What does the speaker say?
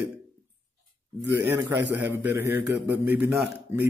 The Antichrist will have a better haircut, but maybe not.